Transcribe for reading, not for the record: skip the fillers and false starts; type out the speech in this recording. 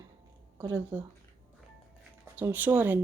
그래도 좀 수월했네.